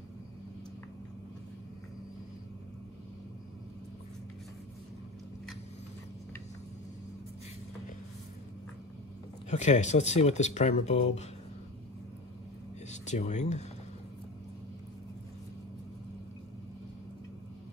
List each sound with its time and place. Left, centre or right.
9.5 s speech: left
12.9 s speech: left